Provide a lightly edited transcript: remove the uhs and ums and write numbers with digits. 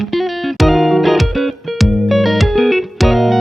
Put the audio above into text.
(no speech)